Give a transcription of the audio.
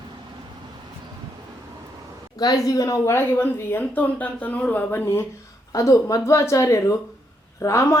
Guys, ಈಗ ನಾವು ಒಳಗೆ ಬಂದ್ವಿ, ಎಂತ ಉಂಟಂತ ನೋಡುವ ಬನ್ನಿ. ಅದು ಮಧ್ವಾಚಾರ್ಯರು ರಾಮ.